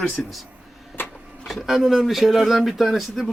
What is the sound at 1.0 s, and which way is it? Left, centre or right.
Printer, left.